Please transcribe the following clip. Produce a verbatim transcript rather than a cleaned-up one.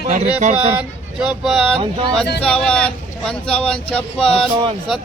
त्रेपन्न, चोपन्न, पंचावन्न, पंचावन्न, छप्पन.